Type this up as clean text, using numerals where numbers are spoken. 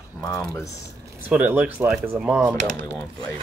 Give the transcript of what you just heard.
Mambas. That's what it looks like as a mamba. But only one flavor.